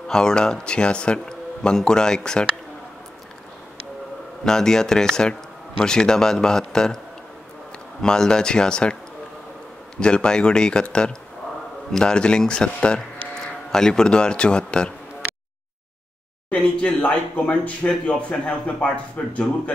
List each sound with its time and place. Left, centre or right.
0.1 s speech: centre
4.5 s speech: centre
8.0 s speech: centre
9.9 s speech: centre
16.4 s speech: left